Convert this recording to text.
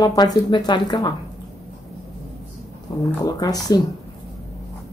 Parte metálica lá. Então, vamos colocar assim.